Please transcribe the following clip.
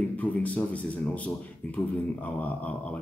Improving services and also improving our